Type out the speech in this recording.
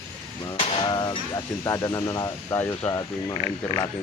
Asintada na tayo sa ating mga interlocking.